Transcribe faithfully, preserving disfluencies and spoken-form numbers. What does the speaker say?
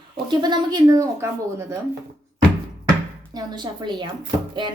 Okay, അപ്പോൾ നമുക്ക് ഇന്ന് നോക്കാൻ പോകുന്നത്, ഞാൻ ഒന്ന് ഷഫിൾ ചെയ്യാം.